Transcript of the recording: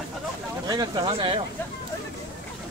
Wir bringen es daheim her.